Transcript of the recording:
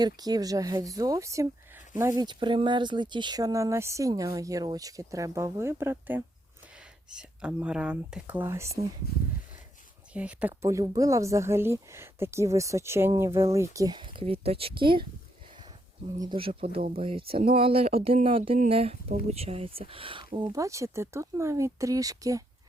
Огірки вже геть зовсім. Навіть примерзли ті, що на насіння огірочки треба вибрати. Ось амаранти класні. Я їх так полюбила взагалі, такі височенні великі квіточки. Мені дуже подобаються. Ну, але один на один не виходить. О, бачите, тут навіть трішки.